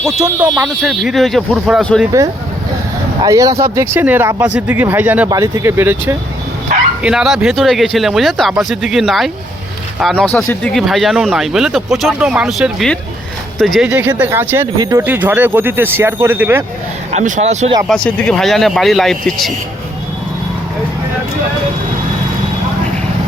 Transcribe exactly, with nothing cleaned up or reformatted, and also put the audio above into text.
প্রচণ্ড মানুষের ভিড় হয়েছে ফুরফুরা শরীফে। আর এরা সব দেখছেন, এরা আব্বাস সিদ্দিকী ভাইজানের বাড়ি থেকে বেরোচ্ছে। এনারা ভেতরে গেছিলেন, বুঝলে তো, আব্বাস সিদ্দিকী নাই আর নওশাদ সিদ্দিকী ভাইজানও নাই, বুঝলে তো। প্রচণ্ড মানুষের ভিড়। তো যেই যেখান থেকে আছেন ভিডিওটি ঝড়ের গতিতে শেয়ার করে দেবেন। আমি সরাসরি আব্বাস সিদ্দিকী ভাইজানের বাড়ি লাইভ দিচ্ছি।